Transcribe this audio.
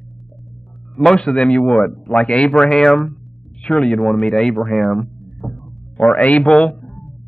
Most of them you would. Like Abraham, surely you'd want to meet Abraham. Or Abel.